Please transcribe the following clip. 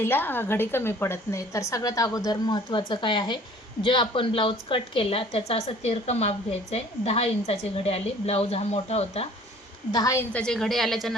घडी कमी पडत नाही. तर सगळ्यात अगोदर महत्त्वाचं काय आहे, जो आपण ब्लाऊज कट केला त्याचा असं तिरकं माप घ्यायचं आहे. 10 इंचाची घडी आली, ब्लाऊज हा मोठा होता. 10 इंचाची घडी आल्याच्या.